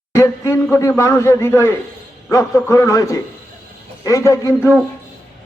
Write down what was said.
3 কোটি মানুষের হৃদয়ে রক্তক্ষরণ হয়েছে, এইটা কিন্তু।